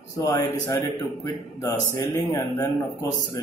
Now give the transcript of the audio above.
So I decided to quit the sailing, and then of course